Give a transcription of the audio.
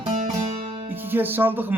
İki kez çaldık mı?